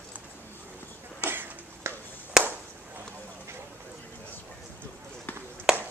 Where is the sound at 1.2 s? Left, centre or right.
Right.